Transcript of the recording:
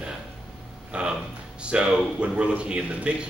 That. So when we're looking in the MICU,